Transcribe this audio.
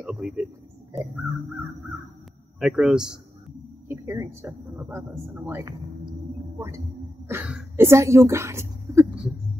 I'll bleep it. Okay. Hi, crows. I keep hearing stuff from above us, and I'm like, what? Is that you, God?